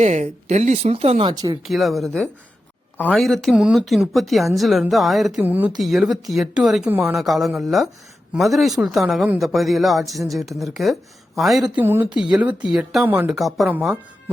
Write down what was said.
டெல்லி சுல்தான் ஆட்சிக்கு கீழே வருது. 1335லேருந்து 1378 வரைக்குமான காலங்களில் மதுரை சுல்தானகம் இந்த பகுதியில் ஆட்சி செஞ்சுக்கிட்டு இருந்திருக்கு. 1378ஆம் ஆண்டுக்கு அப்புறமா